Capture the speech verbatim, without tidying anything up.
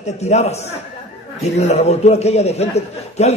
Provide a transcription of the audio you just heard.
Te tirabas. Y en la revoltura aquella de gente que alguien.